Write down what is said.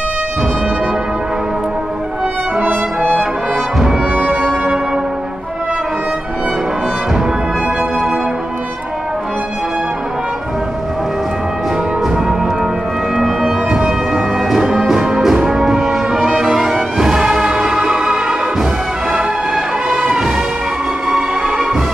(no speech)